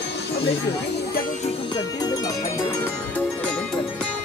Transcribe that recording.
Ông lấy kiểu cha có khi không cần thiết đến bảo hành.